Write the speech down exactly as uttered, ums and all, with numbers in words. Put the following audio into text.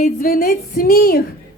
Дзвенить сміх.